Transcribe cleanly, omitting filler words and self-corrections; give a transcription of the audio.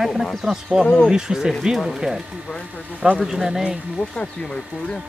Máquina que transforma o lixo em ser vivo, que é fralda de neném. Não vou ficar aqui, mas eu.